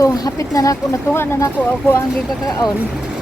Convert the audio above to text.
So, hapit na nako, natunga na nako ako ang gikakaon.